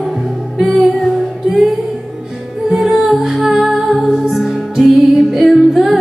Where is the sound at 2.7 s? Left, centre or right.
Centre.